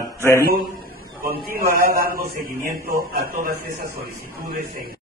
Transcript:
Continuará dando seguimiento a todas esas solicitudes.